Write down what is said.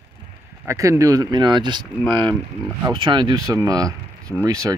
I couldn't do it, you know, I was trying to do some research.